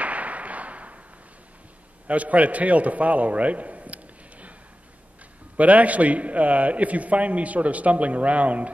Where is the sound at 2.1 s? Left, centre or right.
Right.